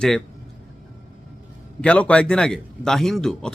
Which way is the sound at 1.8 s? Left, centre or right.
Centre.